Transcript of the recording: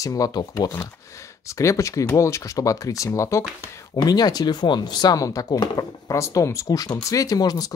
Сим-лоток. Вот она. Скрепочка, иголочка, чтобы открыть сим-лоток. У меня телефон в самом таком простом, скучном цвете, можно сказать.